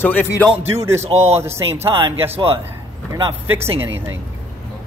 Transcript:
So if you don't do this all at the same time, guess what? You're not fixing anything.